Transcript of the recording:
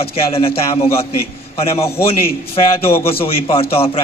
Kellene támogatni, hanem a honi feldolgozóipar talpra.